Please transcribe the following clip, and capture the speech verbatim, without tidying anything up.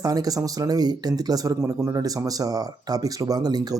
స్థానిక సంస్థలు అనేవి టెన్త్ క్లాస్ వరకు మనకు ఉన్నటువంటి సమస్య టాపిక్స్లో భాగంగా లింక్.